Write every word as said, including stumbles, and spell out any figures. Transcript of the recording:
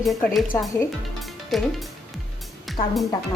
जे कडेचं आहे ते काढून टाकणार.